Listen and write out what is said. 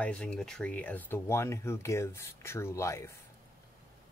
The tree as the one who gives true life.